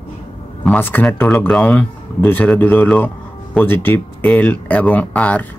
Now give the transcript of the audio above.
মাঝখানেরটা হলো গ্রাউন্ড, দুই সাইডে দুটো হলো পজিটিভ এল এবং আর।